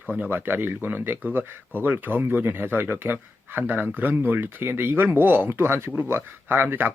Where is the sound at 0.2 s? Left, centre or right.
Right.